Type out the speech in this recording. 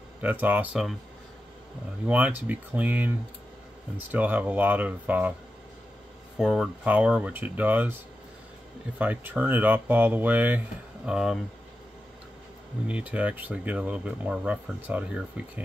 That's awesome. You want it to be clean and still have a lot of forward power, which it does. If I turn it up all the way, we need to actually get a little bit more reference out of here if we can.